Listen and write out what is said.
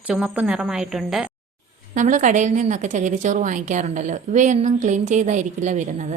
ചുമപ്പ് നിറമായിട്ടുണ്ട്. നമ്മൾ കടയിൽ നിന്നൊക്കെ ചകിരിച്ചോറ് വാങ്ങിക്കാറുണ്ടല്ലോ, ഇവയൊന്നും ക്ലീൻ ചെയ്തായിരിക്കില്ല വരുന്നത്.